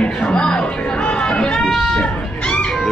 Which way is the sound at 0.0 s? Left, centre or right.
Centre.